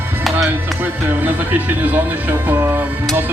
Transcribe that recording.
Стараються бити в незахищені зони, щоб вносити.